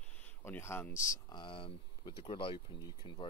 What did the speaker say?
on your hands. With the grill open, you can very